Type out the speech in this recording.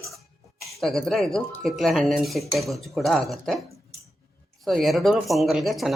ತೆಗೆದ್ರೆ ಇದು ಕಿತ್ತಳೆ ಹಣ್ಣಿನ ಸಿಪ್ಪೆ ಗೊಜ್ಜು ಕೂಡ ಆಗುತ್ತೆ. ಸೊ ಎರಡೂ ಪೊಂಗಲ್ಗೆ ಚೆನ್ನಾಗಿ.